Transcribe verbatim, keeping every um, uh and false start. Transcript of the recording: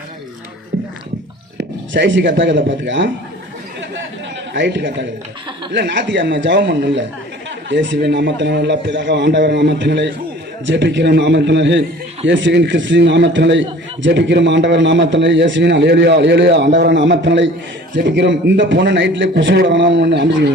Size கரெக்டாக கதை பார்த்துக்கா, height கரெக்டாக கதை. இல்லை, ஞாயிற்றுக்கிழமை ஜெபம் பண்ணணும்ல. இயேசுவின் நாமத்தினால, பிதாக ஆண்டவர் நாமத்தினாலே ஜெபிக்கிறோம் நாமத்தினாலே, இயேசுவின் கிறிஸ்துவின் நாமத்தினாலே ஜெபிக்கிறோம் ஆண்டவர் நாமத்தினாலே, இயேசுவின் அலேலுயா அலேலுயா ஆண்டவர் நாமத்தினாலே ஜெபிக்கிறோம். இந்த பொண்ணு நைட்லேயே குசு விட வேணாம்னு ஒன்று அமைச்சு.